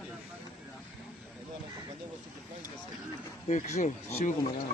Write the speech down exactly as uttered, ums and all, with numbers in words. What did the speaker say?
ఏ Kishore, Shivakumar.